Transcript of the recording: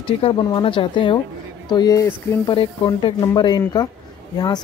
Sticker बनवाना चाहते हो तो ये स्क्रीन पर एक कॉन्टैक्ट नंबर है इनका, यहाँ से।